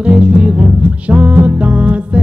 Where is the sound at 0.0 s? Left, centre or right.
Right.